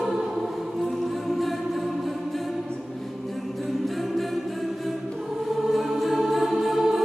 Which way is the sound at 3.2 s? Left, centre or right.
Centre.